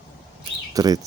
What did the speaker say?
30.